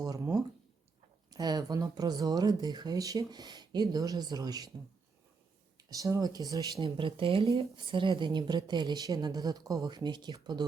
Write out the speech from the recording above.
Форму. Воно прозоре, дихаюче і дуже зручно. Широкі зручні бретелі, всередині бретелі ще на додаткових м'яких подушках.